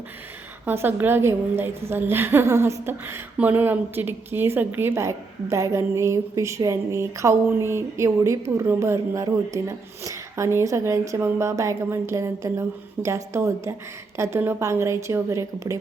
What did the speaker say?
सगळं घेऊन जायचं चाललं असतं. म्हणून आमची डिक्की सगळी बॅगांनी, पिशव्यांनी, खाऊनी एवढी पूर्ण भरणार होती ना. आणि सगळ्यांचे मग बॅगा म्हटल्यानंतर ना जास्त होत्या, त्यातून पांघरायचे वगैरे कपडे.